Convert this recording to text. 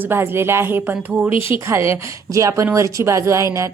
भाजलेला आहे, पण थोडीशी जी आपण वरची बाजू आहे ना.